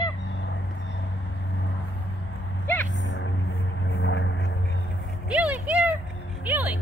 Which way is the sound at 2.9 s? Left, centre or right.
Left.